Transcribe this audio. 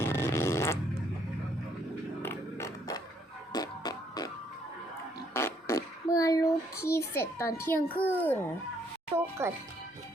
เมื่อลูกขี้เสร็จตอนเที่ยงคืน โยเกิร์ต